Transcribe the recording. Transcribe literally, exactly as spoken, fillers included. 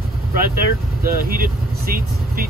Right there, the heated seats feature.